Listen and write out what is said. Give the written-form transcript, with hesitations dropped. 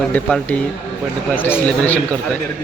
Birthday party celebration करतोय.